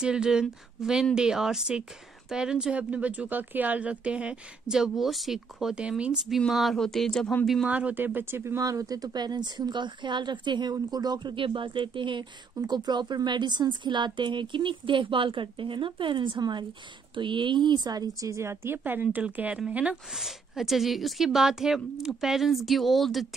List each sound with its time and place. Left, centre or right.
0.0 s speech: centre
6.2 s speech: centre
7.6 s a woman's voice: centre
8.6 s speech: right
17.1 s speech: right
18.3 s a woman's voice: right; by 20.0 s centre
20.2 s speech: centre